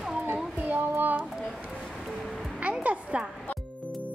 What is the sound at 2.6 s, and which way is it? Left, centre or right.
Music, right.